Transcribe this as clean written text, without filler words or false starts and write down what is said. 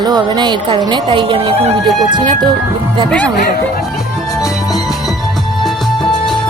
হবে না এর কারণে, তাই আমি এখন ভিডিও করছি না। তো দেখো, সঙ্গে থাকো।